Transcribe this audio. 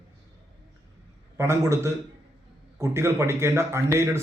പണം കൊടുത്ത് കുട്ടികൾ പഠിക്കേണ്ട അൺഎയ്ഡഡ്.